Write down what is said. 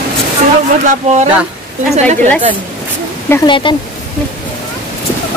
Suruh buat laporan. Udah jelas. Udah kelihatan. Nih.